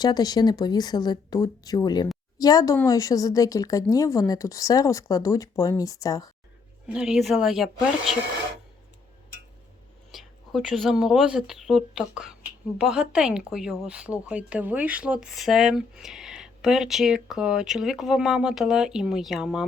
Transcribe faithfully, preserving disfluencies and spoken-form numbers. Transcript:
Дівчата ще не повісили тут тюлі. Я думаю, що за декілька днів вони тут все розкладуть по місцях. Нарізала я перчик. Хочу заморозити, тут так багатенько його, слухайте, вийшло. Це перчик чоловікова мама дала і моя мама.